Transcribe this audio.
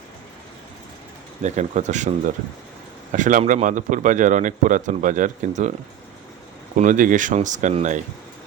দেখেন কত সুন্দর। আসলে আমরা মাধবপুর বাজার অনেক পুরাতন বাজার, কিন্তু কোনো দিকে সংস্কার নাই।